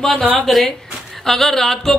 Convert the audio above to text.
ना करें। अगर रात को।